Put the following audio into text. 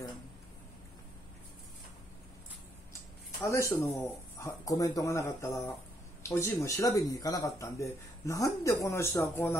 あの人のコメントがなかったら、おじいも調べに行かなかったんで、なんでこの人はこんな。